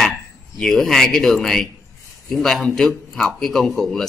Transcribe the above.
Giữa hai cái đường này, chúng ta hôm trước học cái công cụ là.